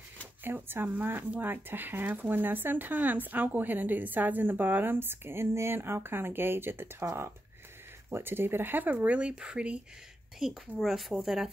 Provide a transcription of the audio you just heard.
Else I might like to have one. Now sometimes I'll go ahead and do the sides and the bottoms, and then I'll kind of gauge at the top what to do. But I have a really pretty pink ruffle that I